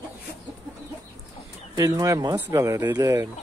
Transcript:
Ele não é manso, galera, ele é